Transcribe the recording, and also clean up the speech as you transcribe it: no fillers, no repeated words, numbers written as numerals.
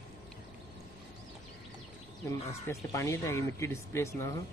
आस्ते आस्ते पानी है ताकि मिट्टी डिस्प्लेस ना हो।